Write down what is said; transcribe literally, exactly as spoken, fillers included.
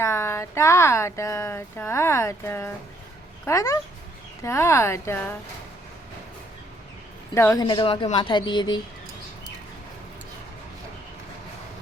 Tata tata করে দাও, tata. দাও, এখানে তোমাকে মাথায় দিয়ে দিই।